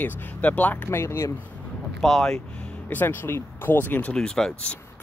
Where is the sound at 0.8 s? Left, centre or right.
Left.